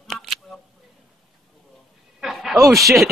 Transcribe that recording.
Oh shit!